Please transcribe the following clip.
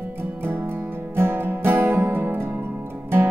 (no speech)